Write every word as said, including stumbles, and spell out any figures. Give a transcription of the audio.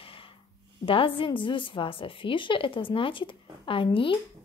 Das sind Süßwasserfische, это значит, они.